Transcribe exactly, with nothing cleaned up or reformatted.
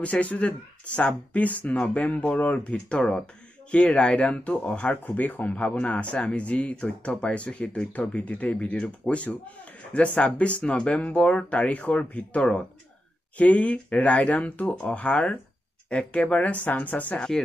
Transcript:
বিচাৰিছোঁ যে ছাব্বিছ নৱেম্বৰৰ ভিতৰত সেই ৰায়দানটো অহাৰ খুবেই সম্ভাৱনা আছে। আমি যি তথ্য পাইছোঁ, সেই তথ্যৰ ভিত্তিতে এই ভিডিঅ'টো কৈছোঁ যে ছাব্বিছ নৱেম্বৰ তাৰিখৰ ভিতৰত সেই ৰায়দানটো অহাৰ একেবাৰে চান্স আছে। সেই।